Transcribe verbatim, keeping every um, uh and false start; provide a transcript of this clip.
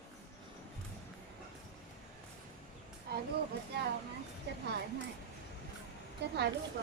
ถ่ายรูปพระเจ้าไหมจะถ่ายให้ จะถ่ายรูปเหรอ?